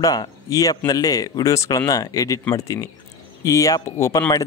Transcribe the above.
ಈ ಆ್ಯಪ್ನಲ್ಲೇ ವಿಡಿಯೋಸ್ಗಳನ್ನು ಎಡಿಟ್ ಮಾಡ್ತೀನಿ. ಈ ಆ್ಯಪ್ ಓಪನ್ ಮಾಡಿದ.